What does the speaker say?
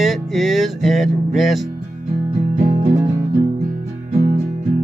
Is at rest.